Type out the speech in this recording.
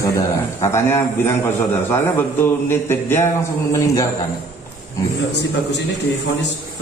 Saudara, katanya bilang ke saudara, soalnya begitu nitip dia langsung meninggalkan. Ya, si Bagus ini divonis.